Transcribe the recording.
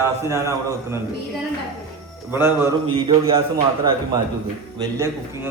Gas ഞാൻ അവിടെ വെക്കുന്നുണ്ട്. ഇവിടെ വെറും വീഡിയോ ഗ്യാസ് മാത്രമാക്കി മാറ്റുന്നത്, വലിയ കുക്കിംഗ്.